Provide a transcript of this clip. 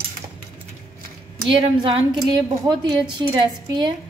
ये रमज़ान के लिए बहुत ही अच्छी रेसिपी है।